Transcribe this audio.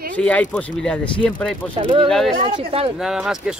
Sí, hay posibilidades, siempre hay posibilidades. Nada más que